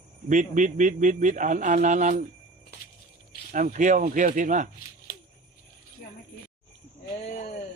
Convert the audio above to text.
บิดบิดบิดบิดบิดอันอันอันอัน อันเคี้ยวมันเคี้ยวติดมา เออ